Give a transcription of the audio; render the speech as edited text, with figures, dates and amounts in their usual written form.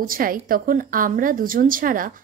পৌঁছাই তখন আমরা দুজন ছাড়া।